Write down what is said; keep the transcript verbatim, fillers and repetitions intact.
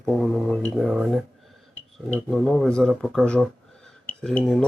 Повному ідеалі. Абсолютно новий. Зараз покажу серійний номер.